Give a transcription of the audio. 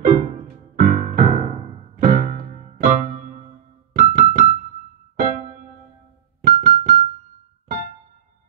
(no speech)